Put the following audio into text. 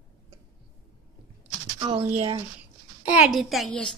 Oh yeah, I did that yesterday.